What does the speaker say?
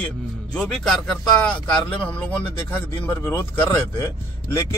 जो भी कार्यकर्ता कार्यालय में हम लोगों ने देखा कि दिन भर विरोध कर रहे थे, लेकिन।